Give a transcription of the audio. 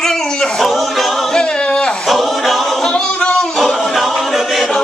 On. Hold on. Yeah. Hold on. Hold on. Hold on a little.